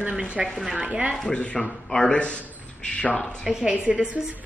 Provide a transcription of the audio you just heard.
Them and check them out yet. Where's this from? Artist Shot. Okay, so this was